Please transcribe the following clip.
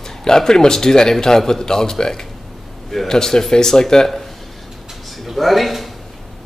I pretty much do that every time I put the dogs back. Yeah. Touch their face like that. See nobody?